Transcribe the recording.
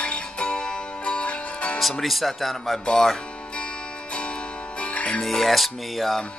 Somebody sat down at my bar and they asked me